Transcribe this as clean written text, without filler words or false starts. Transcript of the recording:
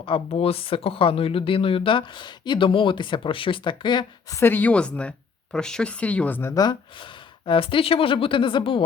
Або з коханою людиною, да, і домовитися про щось таке серйозне, про щось серйозне. Да? Встреча може бути незабуваємою.